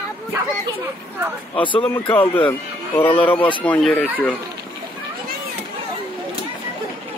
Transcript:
Asılı mı kaldın? Oralara basman gerekiyor.